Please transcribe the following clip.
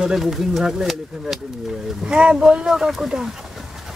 Booking থাকলে elephant রাইডে নিয়ে যাবে। হ্যাঁ, বললো কাকুটা।